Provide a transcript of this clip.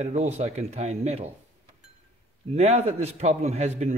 It also contained metal. Now that this problem has been